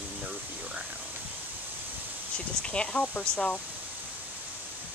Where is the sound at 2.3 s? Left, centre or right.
Centre.